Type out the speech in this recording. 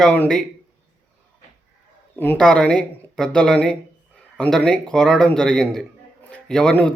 ఉండి ఉంటారని పెద్దలని అందరినీ కోరడం జరిగింది. ఎవరిని.